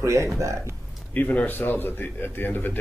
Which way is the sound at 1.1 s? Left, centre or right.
Left.